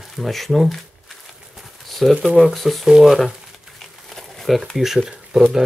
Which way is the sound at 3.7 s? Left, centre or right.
Centre.